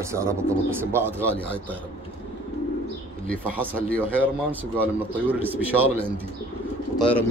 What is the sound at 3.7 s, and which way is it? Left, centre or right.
Speech, centre.